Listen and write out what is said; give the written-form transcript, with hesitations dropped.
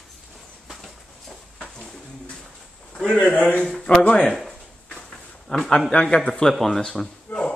Wait a minute, honey. Oh, go ahead. I got the flip on this one. No.